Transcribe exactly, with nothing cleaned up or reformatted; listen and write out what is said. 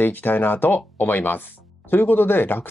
いきたいなと思います。ということで、楽